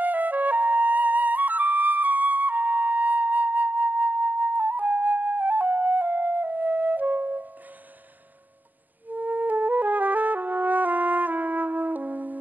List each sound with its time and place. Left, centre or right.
0.0 s flute: right
9.0 s flute: right